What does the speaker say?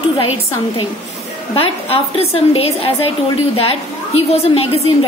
To write something. But after some days, as I told you that he was a magazine.